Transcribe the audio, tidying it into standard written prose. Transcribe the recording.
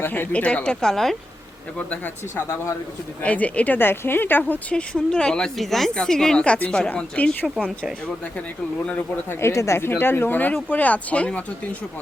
এটা একটা কালার। এরপর দেখাচ্ছি সাদাবাহারের কিছু ডিজাইন। এই যে এটা দেখেন, এটা হচ্ছে সুন্দর একটা ডিজাইন, সিগ্রিন কাজ করা, 350। এরপর দেখেন একটা লোনের উপরে থাকবে। এটা দেখেন, এটা লোনের উপরে আছে। মাত্র 350।